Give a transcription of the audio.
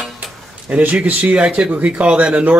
And as you can see, I typically call that a